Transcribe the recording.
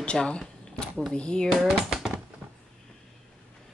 Y'all, over here.